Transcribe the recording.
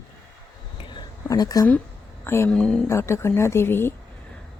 வணக்கம், I am Doctor Kanyadevi.